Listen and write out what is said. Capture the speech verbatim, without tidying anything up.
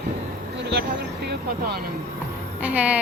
দুর্গা ঠাকুর থেকে কত আনন্দ। হ্যাঁ।